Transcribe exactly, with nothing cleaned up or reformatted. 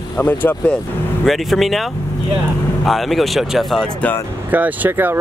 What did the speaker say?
I'm gonna jump in. Ready for me now? Yeah. All right, let me go show Jeff how it's done. Guys, check out